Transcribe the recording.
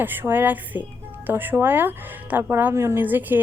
শোয়াই রাখছি। তো শোয়া তারপর আমিও নিজে খেয়ে।